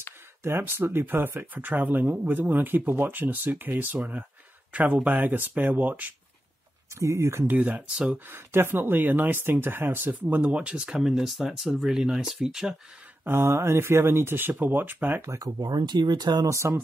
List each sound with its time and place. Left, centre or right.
0.4 s speech: right
7.0 s speech: right
7.4 s speech: right
7.9 s speech: centre
8.3 s speech: right; by 12.7 s centre
13.2 s speech: right
15.2 s speech: right
16.4 s speech: right